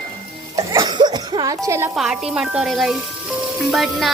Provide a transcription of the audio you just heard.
ಆಚೆ ಎಲ್ಲ party ಮಾಡ್ತವ್ರೆ guys, but.